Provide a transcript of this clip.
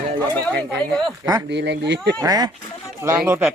แข็งแข็ง ฮะ ดีแรงดี ไหน ล้างรถแต่